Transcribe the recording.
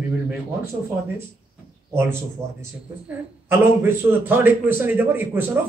We will make also for this equation, and along with, so the third equation is our equation of